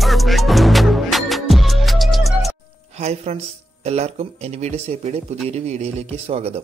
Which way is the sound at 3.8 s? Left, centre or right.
Right.